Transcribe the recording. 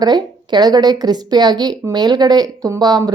ಕೆಳಗಡೆ ಕ್ರಿಸ್ಪಿಯಾಗಿ, ಮೇಲ್ಗಡೆ ತುಂಬ.